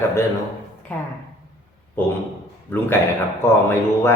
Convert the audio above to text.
ครับเด้อเนาะ ค่ะ ผมลุงไก่นะครับ ก็ไม่รู้ว่า